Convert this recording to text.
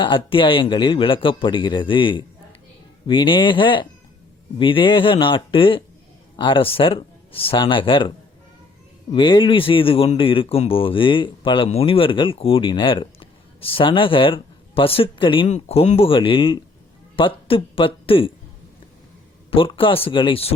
அத்தியாயங்களில் விளக்கப்படுகிறது. விதேக நாட்டு அரசர் சனகர் வேள்வி செய்து கொண்டு இருக்கும்போது பல முனிவர்கள் கூடினர். சனகர் பசுக்களின் கொம்புகளில் 10 10 பொற்காசுகளை.